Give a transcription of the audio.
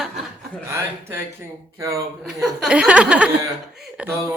I'm taking care of him. Yeah. Don't.